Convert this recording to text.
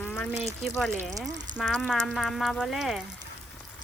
আমার মেয়ে কি বলে? মা মা মা মা বলে।